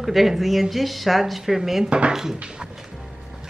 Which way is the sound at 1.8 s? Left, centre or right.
Right.